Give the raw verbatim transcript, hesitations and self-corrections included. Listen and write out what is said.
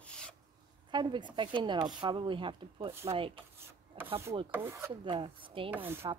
Kind of expecting that I'll probably have to put like a couple of coats of the stain on top.